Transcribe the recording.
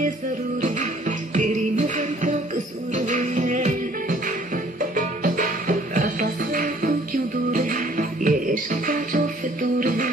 जरूर है, तेरी नजर का कसूर है। मैं पास तू क्यों दूर है, ये इश्क का जो फितूर है।